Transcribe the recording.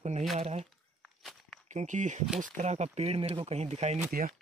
नहीं आ रहा है, क्योंकि उस तरह का पेड़ मेरे को कहीं दिखाई नहीं दिया।